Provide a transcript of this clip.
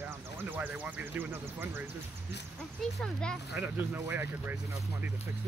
Down. No wonder why they want me to do another fundraiser. I see some there. There's no way I could raise enough money to fix this.